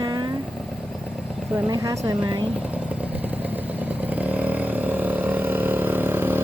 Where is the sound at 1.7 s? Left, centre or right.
Right.